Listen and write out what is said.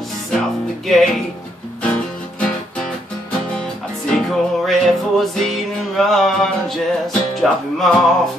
South of the gate. I take old Red for his evening run, just drop him off.